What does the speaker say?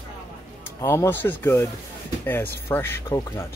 Almost as good as fresh coconut.